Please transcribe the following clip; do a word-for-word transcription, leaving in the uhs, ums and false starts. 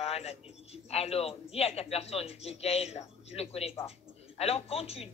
Alors, dis à ta personne, le Gaël, là, je ne le connais pas. Alors, quand tu